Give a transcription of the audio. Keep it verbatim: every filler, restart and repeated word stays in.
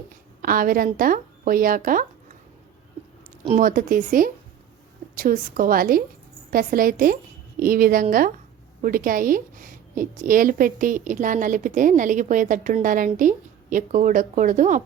ఆవిరంతా పోయాక మూత తీసి చూసుకోవాలి. పెసలైతే ఈ విధంగా ఉడికాయి. ఏలు పెట్టి ఇలా నలిపితే నలిగిపోయేటట్టు ఉండాలంటే ఎక్కువ ఉడకకూడదు.